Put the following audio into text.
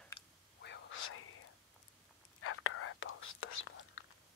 We will see after I post this one.